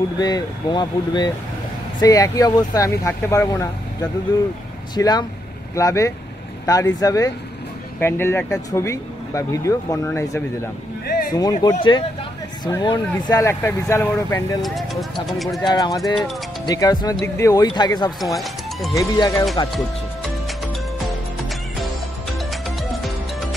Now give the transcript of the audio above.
ফুটবে, বোমা ফুটবে, সেই একই অবস্থায় আমি থাকতে পারবো না। যতদূর ছিলাম ক্লাবে তার হিসাবে প্যান্ডেলের একটা ছবি বা ভিডিও বর্ণনা হিসাবে দিলাম। সুমন করছে, সুমন বিশাল একটা বিশাল বড় প্যান্ডেল স্থাপন করেছে। আর আমাদের ডেকোরেশনের দিক দিয়ে ওই থাকে সবসময়, তো হেভি জায়গায় ও কাজ করছে।